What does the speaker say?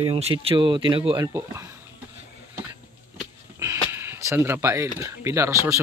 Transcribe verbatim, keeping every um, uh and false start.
Yung sitio Tinaguan po. San Rafael, Pilar, Sorsogon.